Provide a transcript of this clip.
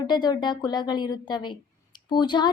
ದೊಡ್ಡ ದೊಡ್ಡ ಕುಲಗಳಿರುತ್ತವೆ. ಪೂಜಾರಿ.